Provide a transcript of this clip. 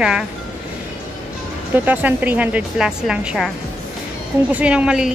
Siya. 2,300 plus lang siya. Kung gusto niyo ng maliliit.